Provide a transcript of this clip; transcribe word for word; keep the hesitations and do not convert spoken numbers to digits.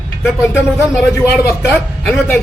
तर पंतप्रधान मराठी वाट बघतात आणि मग.